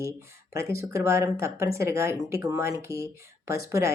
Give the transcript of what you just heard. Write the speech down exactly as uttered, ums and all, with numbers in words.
ప్రతి శుక్రవారం తప్పనిసరిగా ఇంటి గుమ్మానికి పసుపు రాయండి.